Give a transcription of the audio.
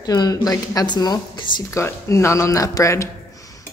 Do you want to, like, add some more? Because you've got none on that bread.